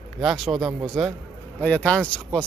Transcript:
Yaxshi odam bo'lsa, agar tanish chiqib qolsa.